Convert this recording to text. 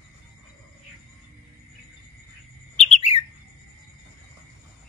(no speech)